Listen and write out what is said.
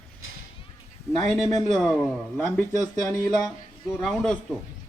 9 mm लांबीची असते आणि हिला जो राऊंड असतो.